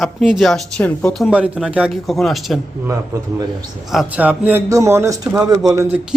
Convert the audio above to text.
আপনি যে আসছেন প্রথমবারই তো নাকি আগে কখন আসছেন? না, প্রথমবারই আসছে। আচ্ছা, আপনি একদম অনেস্ট ভাবে বলেন যে কি